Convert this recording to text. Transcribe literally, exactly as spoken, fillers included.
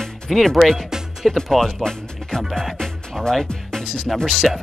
If you need a break, hit the pause button and come back, all right? This is number seven.